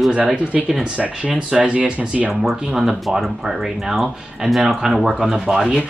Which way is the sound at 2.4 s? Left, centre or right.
Centre.